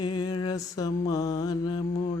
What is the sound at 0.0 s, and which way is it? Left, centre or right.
Mantra, centre.